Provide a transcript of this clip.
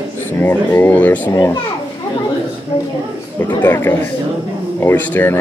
Some more. Oh, there's some more. Look at that guy. Oh, he's staring right.